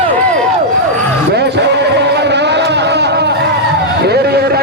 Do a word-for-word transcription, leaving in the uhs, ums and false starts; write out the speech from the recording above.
ఏరు.